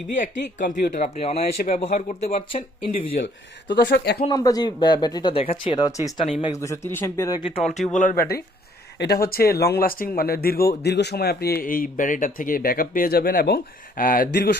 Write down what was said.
একটি কম্পিউটার আপনি অনায়াসে ব্যবহার করতে পারছেন ইন্ডিভিজুয়াল। তো দর্শক, এখন আমরা যে ব্যাটারিটা দেখাচ্ছি এটা হচ্ছে ইস্টার্ন ইম্যাক্স 230 এম্পিয়ারের একটি টল টিউবুলার ব্যাটারি। এটা হচ্ছে লং লাস্টিং, মানে দীর্ঘ দীর্ঘ সময় আপনি এই ব্যাটারিটার থেকে ব্যাকআপ পেয়ে যাবেন এবং দীর্ঘ।